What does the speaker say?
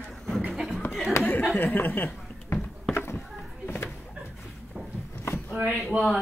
Okay. All right, well.